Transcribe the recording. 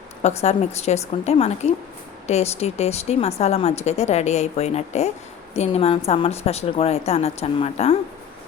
ఒకసారి మిక్స్ చేసుకుంటే మనకి టేస్టీ టేస్టీ మసాలా మజ్జిగ అయితే రెడీ అయిపోయినట్టే. దీన్ని మనం సమ్మర్ స్పెషల్ కూడా అయితే అనొచ్చు అనమాట.